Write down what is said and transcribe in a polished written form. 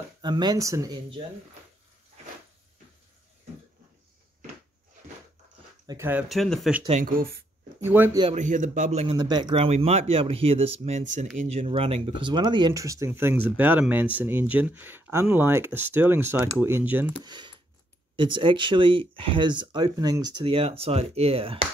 A Manson engine. Okay, I've turned the fish tank off. You won't be able to hear the bubbling in the background. We might be able to hear this Manson engine running, because one of the interesting things about a Manson engine, unlike a Stirling cycle engine, it actually has openings to the outside air.